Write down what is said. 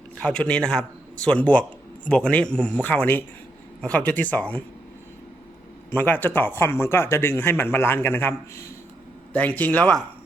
เข้าชุดนี้นะครับ ส่วนบวกบวกอันนี้ผมเข้าอันนี้ มาเข้าชุดที่2มันก็จะต่อคอมมันก็จะดึงให้มัน balance กันนะครับ แต่จริงๆแล้วอ่ะ